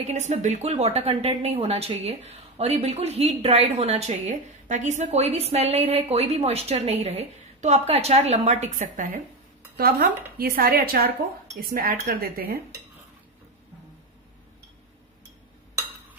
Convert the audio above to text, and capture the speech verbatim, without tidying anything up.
लेकिन इसमें बिल्कुल वाटर कंटेंट नहीं होना चाहिए और ये बिल्कुल हीट ड्राइड होना चाहिए ताकि इसमें कोई भी स्मेल नहीं रहे, कोई भी मॉइस्चर नहीं रहे, तो आपका अचार लंबा टिक सकता है। तो अब हम ये सारे अचार को इसमें ऐड कर देते हैं।